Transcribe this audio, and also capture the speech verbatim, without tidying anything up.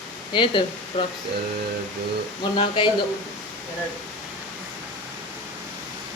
ಏತು drops? ಎರಡು. ಮೂರು, ನಾಲ್ಕು, ಐದು. ಎರಡು.